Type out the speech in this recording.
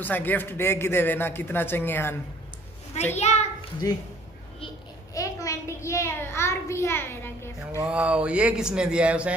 تساں گفٹ ݙیکھ گھدے وے نا، کتنا چنڳے ہن۔ بھیا۔ جی۔ ایک منٹ، یہ اور بھی ہے میرا گفٹ۔ واہ، یہ کس نے دیا ہے حسین؟